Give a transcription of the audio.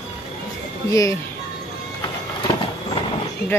ये।